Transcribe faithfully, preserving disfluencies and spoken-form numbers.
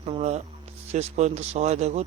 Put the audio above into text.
তোমরা শেষ পর্যন্ত সবাই দেখো।